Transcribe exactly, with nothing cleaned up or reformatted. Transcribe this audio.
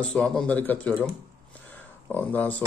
Soğan, onları katıyorum. Ondan sonra.